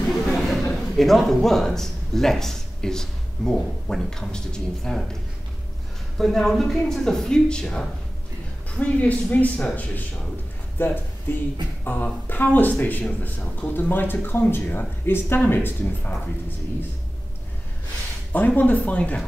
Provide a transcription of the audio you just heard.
In other words, less is more when it comes to gene therapy. But now looking to the future, previous research has showed that the power station of the cell, called the mitochondria, is damaged in Fabry disease. I want to find out